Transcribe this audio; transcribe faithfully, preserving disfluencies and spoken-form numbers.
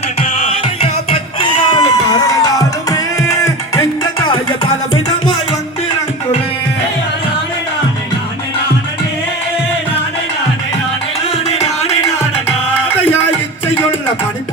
ஐயா பச்சிகாலும் பறவைகாலுமே எங்க தாய பலவிதமாய் வந்திறங்குமே. ஐயா இச்சையுள்ள பணி.